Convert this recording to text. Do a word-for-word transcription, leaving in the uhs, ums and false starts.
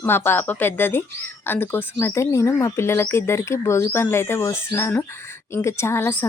మా పాప పెద్దది, అందుకోసం అయితే నేను మా పిల్లలకి ఇద్దరికి భోగి పండ్లు అయితే పోస్తున్నాను. ఇంకా చాలా.